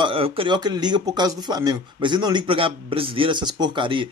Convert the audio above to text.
O carioca ele liga por causa do Flamengo, mas ele não liga pra ganhar brasileiro, essas porcaria.